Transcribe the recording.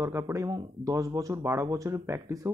দরকার পড়ে এবং 10 বছর 12 বছরের প্র্যাকটিসেও।